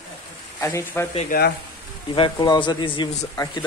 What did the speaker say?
A gente vai pegar e vai colar os adesivos aqui.